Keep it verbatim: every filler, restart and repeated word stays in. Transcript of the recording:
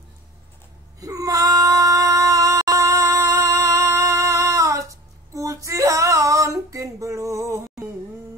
Mas kusihan kin belum.